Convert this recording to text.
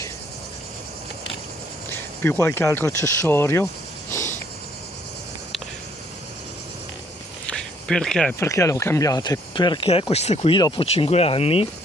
Più qualche altro accessorio. Perché? Perché le ho cambiate? Perché queste qui dopo 5 anni.